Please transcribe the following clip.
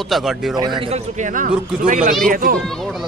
होता गाड़ी रो निकल चुके हैं ना, दूर की दूर लग रही है तो।